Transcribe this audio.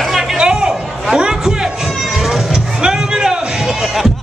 Oh, real quick. Little bit of.